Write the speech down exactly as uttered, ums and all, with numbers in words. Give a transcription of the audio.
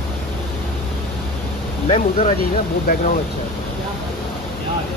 Ma'am उधर आ जाइए ना, वो बैकग्राउंड अच्छा है।